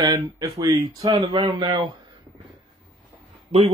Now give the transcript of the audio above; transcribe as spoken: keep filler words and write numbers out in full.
And if we turn around now, we